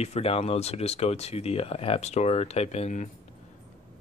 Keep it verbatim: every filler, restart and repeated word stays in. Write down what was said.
For download, so just go to the uh, App Store, type in